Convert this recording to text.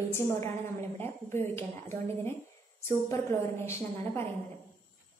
Bleaching പൗഡറാണ് നമ്മളിവിടെ ഉപയോഗിക്കുന്നത്. അതുകൊണ്ട് ഇതിനെ സൂപ്പർ ക്ലോറിനേഷൻ എന്നാണ് പറയുന്നത്.